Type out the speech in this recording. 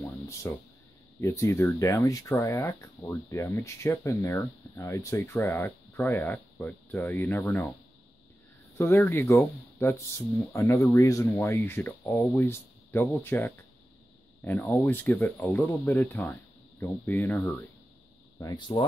One. So it's either damaged triac or damaged chip in there. I'd say triac, but you never know. So there you go. That's another reason why you should always double check and always give it a little bit of time. Don't be in a hurry. Thanks a lot.